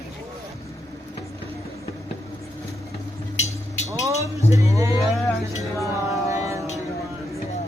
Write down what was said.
Om Shri.